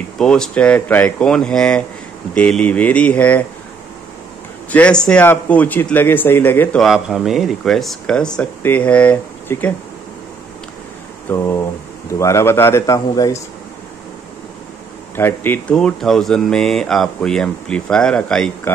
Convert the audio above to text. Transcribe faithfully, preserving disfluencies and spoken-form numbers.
Post है, ट्राइकोन है, delivery है। जैसे आपको उचित लगे, सही लगे तो आप हमें रिक्वेस्ट कर सकते हैं, ठीक है। तो दोबारा बता देता हूँ guys, thirty two thousand में आपको ये एम्पलीफायर अकाई का।